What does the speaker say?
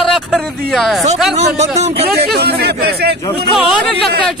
खरीद दिया है, सब नाम बदनाम कर दिया। इसको ऑर्डर लगना।